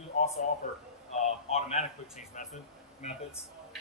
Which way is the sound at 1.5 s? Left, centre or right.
Left.